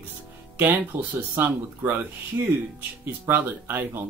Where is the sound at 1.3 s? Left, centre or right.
Right.